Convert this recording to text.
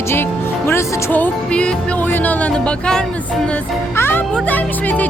Burası çok büyük bir oyun alanı. Bakar mısınız? Aa, buradaymış Mete.